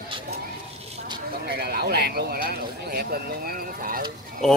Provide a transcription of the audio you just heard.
Con này là lão làng luôn rồi đó, đủ hiệp tình luôn á, nó sợ.